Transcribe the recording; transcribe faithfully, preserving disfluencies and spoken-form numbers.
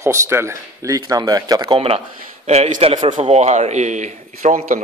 Hostelliknande katakomberna. Eh, istället för att få vara här i, i fronten.